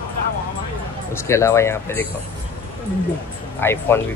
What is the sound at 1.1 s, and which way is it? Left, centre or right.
Speech, centre.